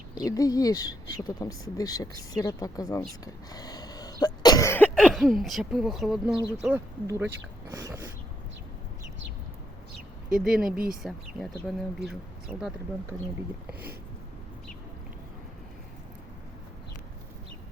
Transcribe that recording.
Іди їж, що ти там сидиш, як сирота казанська. Ще пиво холодного випила, дурочка. Іди, не бійся, я тебе не обижу. Солдат ребенка не обидит.